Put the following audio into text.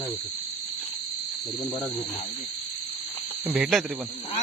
तरी पण बराच भेटला. भेटलाय तरी पण.